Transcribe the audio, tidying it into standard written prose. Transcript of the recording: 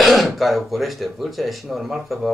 care ocolește Vâlcea, e și normal că va